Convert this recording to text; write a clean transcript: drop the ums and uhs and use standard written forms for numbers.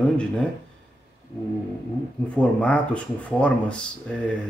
Né? Com formatos, com formas.